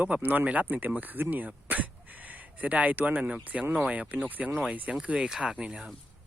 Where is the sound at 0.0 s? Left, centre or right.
Right.